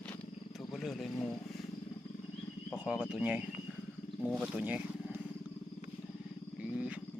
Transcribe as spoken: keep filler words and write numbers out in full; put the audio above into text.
ตัวเบ้อเร่อเลยงู ปลาคอกับตัวใหญ่ งูกับตัวใหญ่ อือ